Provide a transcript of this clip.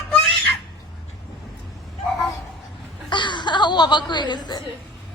ও অবাক হয়ে গেছে।